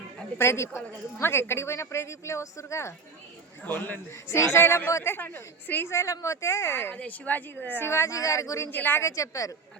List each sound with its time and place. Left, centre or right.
0.3 s speech: left
3.6 s a woman's voice: left
4.1 s speech: left
5.9 s speech: left
6.9 s a woman's voice: left
7.9 s speech: left
8.7 s a woman's voice: left
9.0 s speech: left